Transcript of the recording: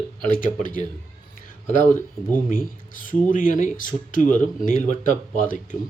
அழைக்கப்படுகிறது. அதாவது பூமி சூரியனை சுற்றி வரும் நீள்வட்ட பாதைக்கும்.